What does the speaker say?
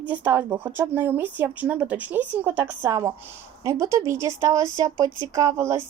Дісталось би, хоча б на його місці я вчинив би точнісінько так само. Якби тобі дісталося, поцікавилась.